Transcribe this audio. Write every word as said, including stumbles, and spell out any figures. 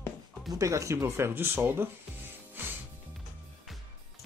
Vou pegar aqui o meu ferro de solda.